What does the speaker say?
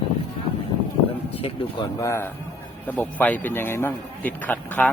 ต้องเช็คดูก่อนว่า ระบบไฟเป็นยังไงมั่งติดขัดค้าง